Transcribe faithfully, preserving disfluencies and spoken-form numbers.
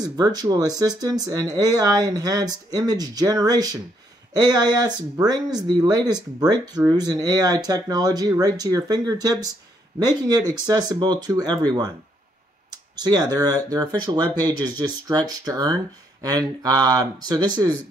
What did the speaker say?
Virtual assistants, and A I-enhanced image generation. A I S brings the latest breakthroughs in A I technology right to your fingertips, making it accessible to everyone. So yeah, their, uh, their official webpage is just Stretch to Earn. And um, so this is